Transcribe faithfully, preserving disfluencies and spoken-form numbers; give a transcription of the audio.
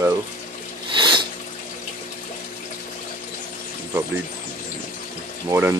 Twelve. Probably more than.